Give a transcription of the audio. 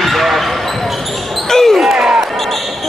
Yeah.